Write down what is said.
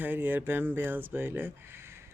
Her yer bembeyaz böyle.